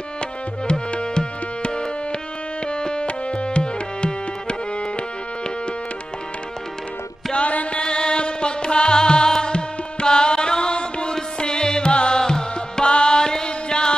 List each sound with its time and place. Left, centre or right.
0.7 s music: left
3.1 s tabla: left
7.3 s music: left
7.8 s music: left
12.9 s chant: left